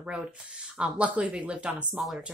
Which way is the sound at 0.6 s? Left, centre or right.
Centre.